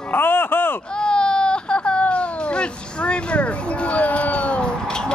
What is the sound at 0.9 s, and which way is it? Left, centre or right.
Baby cry, centre.